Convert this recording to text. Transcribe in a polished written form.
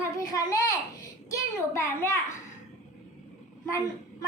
พระพิฆเนศกิ้งอยู่แบบเนี้ย มัน